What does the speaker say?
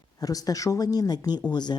розташовані на дні озера.